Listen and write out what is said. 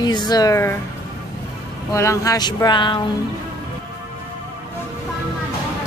Caesar. Walang hash brown.